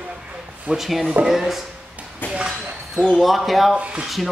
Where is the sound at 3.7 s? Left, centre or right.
Right.